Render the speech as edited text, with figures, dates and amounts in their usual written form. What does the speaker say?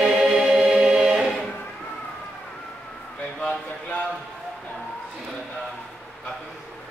Kitail pahn ketilahng nan sakaradahn kaping.